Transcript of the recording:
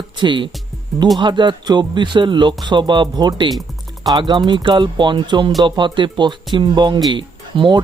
হচ্ছে 2024-এর লোকসভা ভোটে আগামীকাল পঞ্চম দফাতে পশ্চিমবঙ্গে মোট